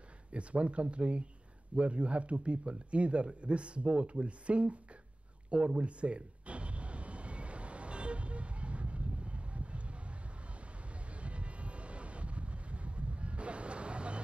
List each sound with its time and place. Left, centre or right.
0.3 s speech: right
5.8 s a sound: right
11.1 s vehicle: right